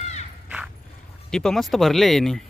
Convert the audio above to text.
Tip मस्त भरले यांनी.